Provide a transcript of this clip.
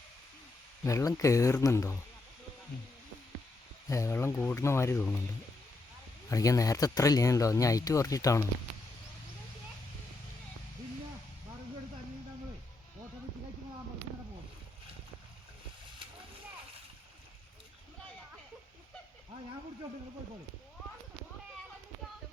വെള്ളം കയറുന്നുണ്ടോ? വെള്ളം കൂടുന്ന മാതിരി തോന്നുന്നുണ്ട്. അറിയാൻ നേരത്തെ എത്ര ഇല്ലല്ലോ, ഇനി ഹൈറ്റ് കുറച്ചിട്ടാണോ? പിന്നെ ഓട്ടോമാറ്റിക്കായിട്ട് നിങ്ങൾ അമർത്തി പോകും. ആ ഞാൻ പിടിച്ചോണ്ട് നിങ്ങൾ പോയിക്കോളി.